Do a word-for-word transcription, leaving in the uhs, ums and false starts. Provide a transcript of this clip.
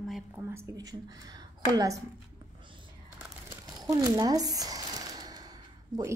Mayib qolmasligi uchun. Xullas, xullas bu.